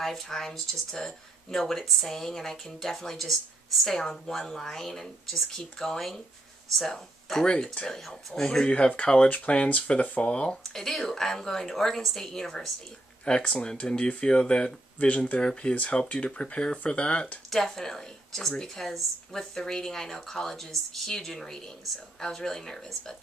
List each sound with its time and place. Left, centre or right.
0.0 s speech: centre
6.9 s speech: centre
7.4 s speech: left
7.9 s speech: centre
8.6 s speech: left
10.6 s speech: centre
13.2 s speech: left
15.0 s speech: left
17.5 s speech: centre